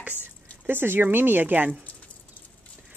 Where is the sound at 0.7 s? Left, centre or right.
Right.